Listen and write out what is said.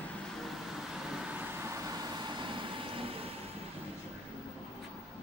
(no speech)